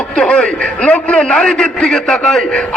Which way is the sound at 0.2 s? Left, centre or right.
Centre.